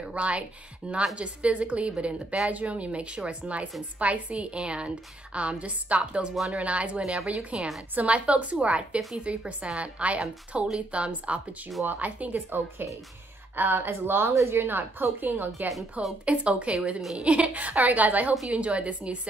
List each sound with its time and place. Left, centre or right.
0.1 s a woman's voice: right
12.4 s a woman's voice: right
16.3 s a woman's voice: right